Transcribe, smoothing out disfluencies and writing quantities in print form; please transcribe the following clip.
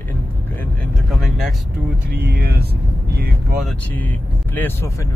In the coming next 2-3 years ये बहुत अच्छी प्लेस ऑफ।